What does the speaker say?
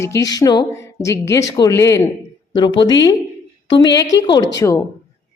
শ্রীকৃষ্ণ জিজ্ঞেস করলেন, দ্রৌপদী, তুমি একই করছো?